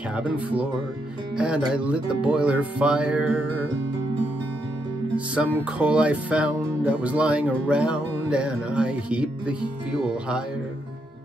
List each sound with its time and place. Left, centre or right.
0.1 s speech: centre
5.1 s speech: centre